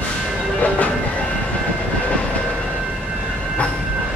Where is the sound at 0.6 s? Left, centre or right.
Left.